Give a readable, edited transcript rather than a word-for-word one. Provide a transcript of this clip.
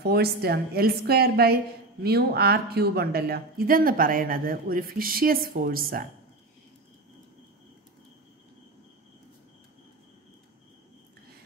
Force term L square by mu R cube ഉണ്ടല്ലോ, ഇതെന്ന് പറയണത് ഒരു ഫിഷ്യസ് ഫോഴ്സാണ്.